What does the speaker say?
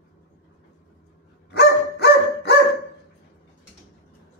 (no speech)